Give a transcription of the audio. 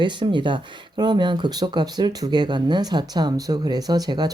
했습니다. 그러면 극소값을 두 개 갖는 4차 함수, 그래서 제가